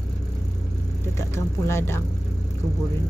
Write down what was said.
Dekat Kampung Ladang kuburan.